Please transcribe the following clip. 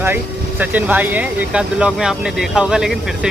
भाई सचिन भाई हैं, एक आध ब्लॉग में आपने देखा होगा, लेकिन फिर से।